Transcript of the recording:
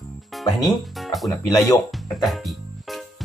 Lepas ni, aku nak pergi layok atas api.